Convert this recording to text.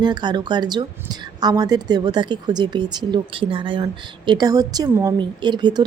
কারুকার্য। আমাদের দেবতাকে খুঁজে পেয়েছি, লক্ষ্মী নারায়ণ। এটা হচ্ছে মমি, এর ভেতরে।